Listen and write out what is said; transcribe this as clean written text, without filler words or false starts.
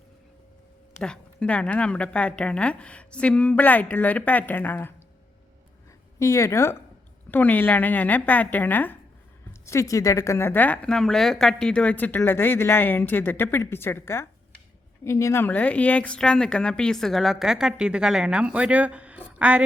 ഇതാണ് നമ്മുടെ പാറ്റേൺ. സിമ്പിളായിട്ടുള്ളൊരു പാറ്റേണാണ്. ഈ ഒരു തുണിയിലാണ് ഞാൻ പാറ്റേൺ സ്റ്റിച്ച് ചെയ്തെടുക്കുന്നത്. നമ്മൾ കട്ട് ചെയ്ത് വെച്ചിട്ടുള്ളത് ഇതിൽ അയൺ ചെയ്തിട്ട് പിടിപ്പിച്ചെടുക്കുക. ഇനി നമ്മൾ ഈ എക്സ്ട്രാ നിൽക്കുന്ന പീസുകളൊക്കെ കട്ട് ചെയ്ത് കളയണം. ഒരു അര